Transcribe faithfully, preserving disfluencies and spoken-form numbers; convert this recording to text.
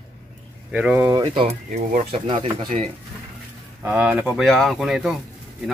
Pero ito, i-workshop natin kasi uh, napabayaan ko na ito.